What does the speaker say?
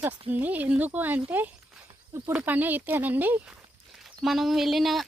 వస్తుంది. ఎందుకు అంటే ఇప్పుడు పని అయితేనండి మనం వెళ్ళిన.